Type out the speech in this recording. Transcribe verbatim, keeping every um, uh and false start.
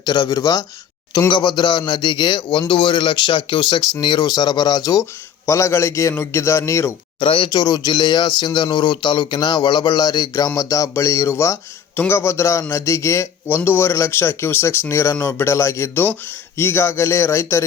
ಹತ್ತಿರವಿರುವ ತುಂಗಭದ್ರಾ ನದಿಗೆ ಒಂದೂವರೆ ಲಕ್ಷ ಕ್ಯೂಸೆಕ್ಸ್ ನೀರು ಸರಬರಾಜು, ಹೊಲಗಳಿಗೆ ನುಗ್ಗಿದ ನೀರು. ರಾಯಚೂರು ಜಿಲ್ಲೆಯ ಸಿಂಧನೂರು ತಾಲೂಕಿನ ವಳಬಳ್ಳಾರಿ ಗ್ರಾಮದ ಬಳಿ ಇರುವ ತುಂಗಭದ್ರಾ ನದಿಗೆ ಒಂದೂವರೆ ಲಕ್ಷ ಕ್ಯೂಸೆಕ್ಸ್ ನೀರನ್ನು ಬಿಡಲಾಗಿದ್ದು, ಈಗಾಗಲೇ ರೈತರಿಗೆ.